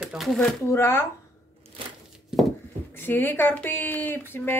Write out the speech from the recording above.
Κουβερτούρα, ξηρή καρπή ψημένη.